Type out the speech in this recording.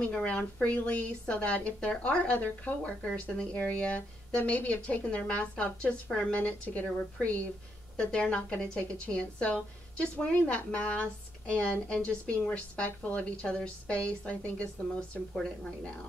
Around freely so that if there are other coworkers in the area that maybe have taken their mask off just for a minute to get a reprieve, that they're not going to take a chance. So just wearing that mask and just being respectful of each other's space, I think, is the most important right now.